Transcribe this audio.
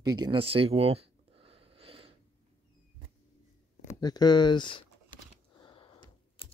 Be getting a sequel. Because